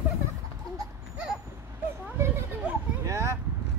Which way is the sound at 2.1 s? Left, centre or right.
Right.